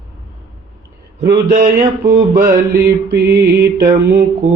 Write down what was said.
హృదయపు బలిపీఠము.